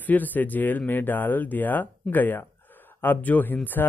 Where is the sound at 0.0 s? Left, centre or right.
Left.